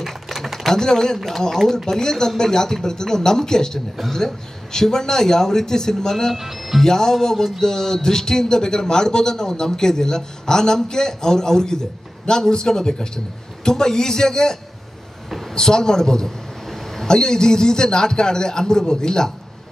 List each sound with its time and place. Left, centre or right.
0.7 s a man's voice: centre
6.3 s speech: centre
6.8 s a man's voice: centre
15.2 s a sound: centre
15.5 s a man's voice: left
16.3 s a sound: centre
17.1 s a man's voice: left